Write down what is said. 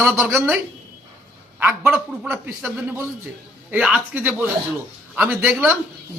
দরকার নেই। একবারও ফুরফুরা পিসাবদের নিয়ে বসেছে। এই আজকে যে বসেছিল আমি দেখলাম।